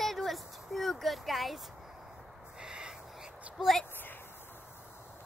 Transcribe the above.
It was too good, guys. Splits.